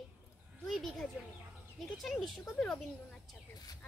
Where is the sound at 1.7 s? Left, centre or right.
Centre.